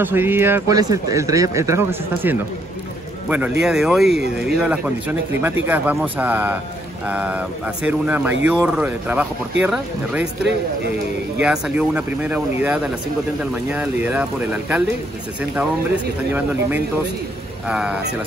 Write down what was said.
Hoy día, ¿cuál es el trabajo que se está haciendo? Bueno, el día de hoy, debido a las condiciones climáticas, vamos a hacer una mayor trabajo por tierra, terrestre. Ya salió una primera unidad a las 5:30 de la mañana liderada por el alcalde, de 60 hombres que están llevando alimentos hacia la